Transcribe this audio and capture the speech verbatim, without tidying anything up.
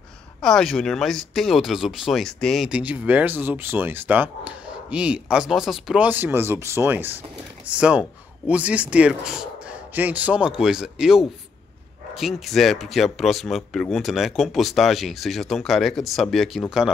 Ah, Júnior, mas tem outras opções? Tem, tem diversas opções, tá? E as nossas próximas opções são os estercos. Gente, só uma coisa, eu, quem quiser, porque a próxima pergunta, né, compostagem, vocês já estão careca de saber aqui no canal.